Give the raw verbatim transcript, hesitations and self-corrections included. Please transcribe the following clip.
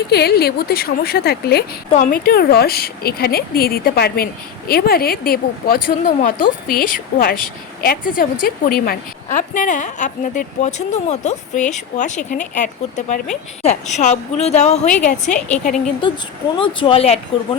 অনেকের লেবুতে সমস্যা থাকলে টমেটোর রস এখানে দিয়ে দিতে পারবেন। এবারে দেব পছন্দ মতো ফেস ওয়াশ এক চা চামচের পরিমাণ। আপনারা আপনাদের পছন্দ মতো ফেস ওয়াশ এখানে অ্যাড করতে পারবেন। সবগুলো দেওয়া হয়ে গেছে। এখানে কিন্তু কোনো জল অ্যাড করব না।